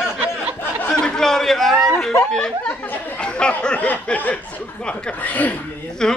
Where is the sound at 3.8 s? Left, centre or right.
Left.